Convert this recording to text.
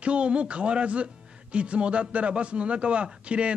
今日も変わらず、いつもだったらバスの中は綺麗。